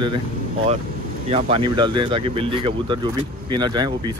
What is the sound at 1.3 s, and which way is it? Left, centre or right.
Speech, right.